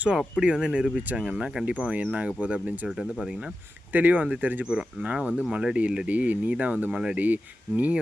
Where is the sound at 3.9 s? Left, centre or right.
Right.